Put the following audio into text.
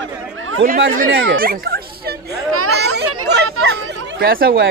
Full marks भी नहीं आएंगे। कैसा हुआ है?